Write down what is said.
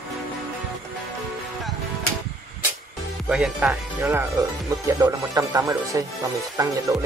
Và hiện tại đó là ở mức nhiệt độ là 180 độ C và mình sẽ tăng nhiệt độ lên.